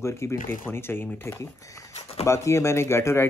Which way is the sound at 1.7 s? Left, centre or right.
Left.